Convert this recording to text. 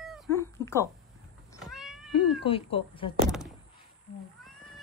うん、行こう。うん、行こう行こう、さっちゃん。うん。